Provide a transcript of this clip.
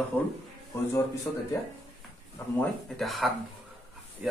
হ'ল, হৈ যোৱাৰ পিছত এতিয়া মই এতিয়া হাত।